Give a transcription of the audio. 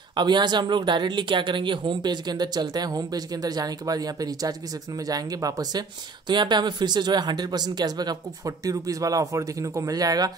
अब यहाँ से हम लोग डायरेक्टली क्या करेंगे, होम पेज के अंदर चलते हैं। होम पेज के अंदर जाने के बाद यहाँ पे रिचार्ज के सेक्शन में जाएंगे वापस से, तो यहाँ पे हमें फिर से जो है 100% कैशबैक आपको 40 रुपीज़ वाला ऑफर देखने को मिल जाएगा।